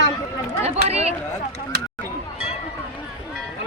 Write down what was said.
पोरी.